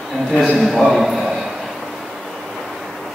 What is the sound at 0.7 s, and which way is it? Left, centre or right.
Speech, centre.